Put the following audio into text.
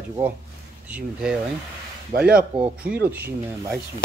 가지고 드시면 돼요. 말려갖고 구이로 드시면 맛있습니다.